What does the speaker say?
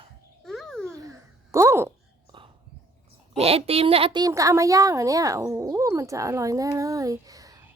กุ้ง มีไอติมด้วยไอติมก็เอามาย่างเหรอเนี่ย โอ้โหมันจะอร่อยแน่เลย